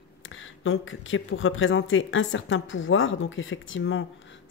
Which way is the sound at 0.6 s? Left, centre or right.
Left.